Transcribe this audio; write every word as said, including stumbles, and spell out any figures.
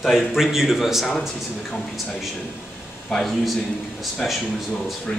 They bring universality to the computation by using a special resource for